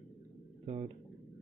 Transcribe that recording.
Start.